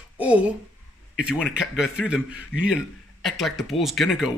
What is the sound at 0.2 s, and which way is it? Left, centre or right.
A woman's voice, centre.